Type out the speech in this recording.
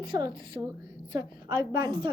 Salatası bu. Ay ben.